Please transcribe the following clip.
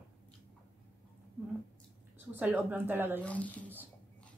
So, sa loob lang talaga yung cheese.